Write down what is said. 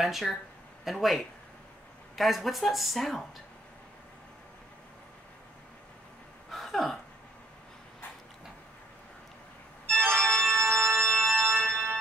Adventure. And wait, guys, what's that sound? Huh.